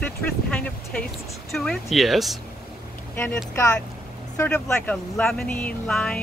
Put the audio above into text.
Citrus kind of taste to it. Yes. And it's got sort of like a lemony lime.